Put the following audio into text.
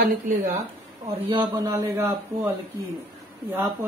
निकलेगा और यह बना लेगा आपको अल्कीन। यहाँ पर।